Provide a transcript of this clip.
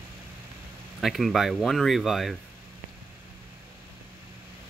I can buy one revive.